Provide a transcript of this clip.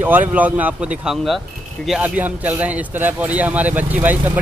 और ब्लॉग में आपको दिखाऊंगा, क्योंकि अभी हम चल रहे हैं इस तरफ। और ये हमारे बच्ची भाई सब।